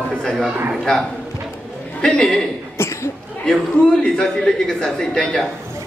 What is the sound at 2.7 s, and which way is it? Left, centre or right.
Cough, left.